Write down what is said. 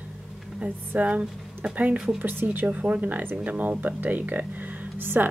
It's a painful procedure of organizing them all, but there you go. So